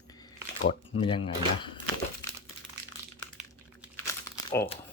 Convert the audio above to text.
กดมันยังไงนะ โอ้